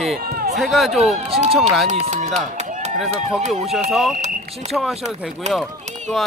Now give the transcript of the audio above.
새가족 신청란이 있습니다. 그래서 거기 오셔서 신청하셔도 되고요. 또한.